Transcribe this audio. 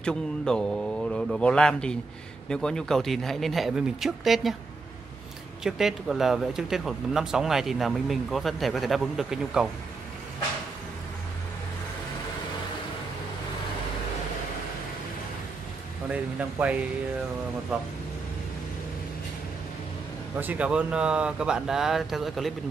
Trung đổ vào lam thì nếu có nhu cầu thì hãy liên hệ với mình trước Tết nhé. Trước Tết, gọi là trước Tết khoảng tầm 5-6 ngày thì là mình có thể đáp ứng được cái nhu cầu. Còn đây thì mình đang quay một vòng. Vâng, xin cảm ơn các bạn đã theo dõi clip bên.